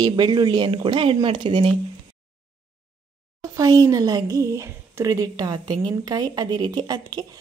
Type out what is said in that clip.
ಬೆಳ್ಳುಳ್ಳಿಯನ್ನು ಕೂಡ ಆ್ಯಡ್ ಮಾಡ್ತಿದ್ದೇನೆ. ಫೈನಲ್ ಆಗಿ ತುರಿದಿಟ್ಟ ತೆಂಗಿನಕಾಯಿ, ಅದೇ ರೀತಿ ಅದಕ್ಕೆ.